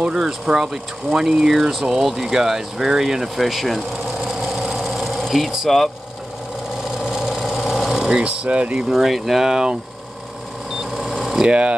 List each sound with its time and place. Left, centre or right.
0.1 s speech: centre
4.4 s sewing machine: centre
7.0 s vehicle: centre
8.0 s speech: centre
8.9 s speech: centre
10.8 s camera: centre